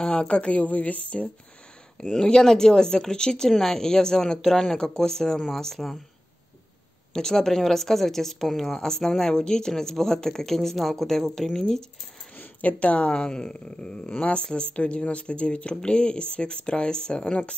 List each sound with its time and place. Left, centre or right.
0.1 s a woman's voice: left
2.0 s speech: centre
3.4 s speech: centre
7.2 s speech: centre
12.8 s speech: left